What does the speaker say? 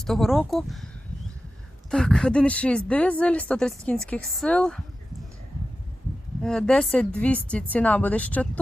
Року. Так, 1,6 дизель, 130 кінських сил. 10 200 ціна буде ще.